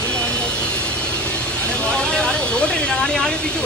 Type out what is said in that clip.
अरे रोड नहीं लगानी, आगे पीछे।